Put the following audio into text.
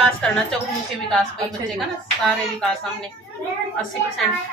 विकास करना, चहुमुखी विकास भाई बच्चे का ना, सारे विकास हमने 80%।